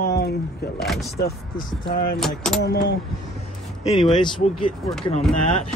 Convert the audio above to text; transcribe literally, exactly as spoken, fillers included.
Got a lot of stuff this time like normal. Anyways, we'll get working on that.